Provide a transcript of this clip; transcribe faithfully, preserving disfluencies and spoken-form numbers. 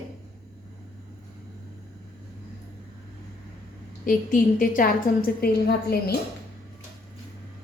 एक तीन ते चार चमचे तेल घातले मी.